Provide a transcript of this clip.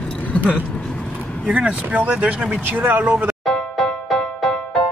You're gonna spill it. There's gonna be chile all over the.